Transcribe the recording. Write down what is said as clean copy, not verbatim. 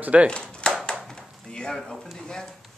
Today. And you haven't opened it yet?